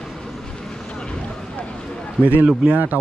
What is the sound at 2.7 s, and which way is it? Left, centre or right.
Speech, right.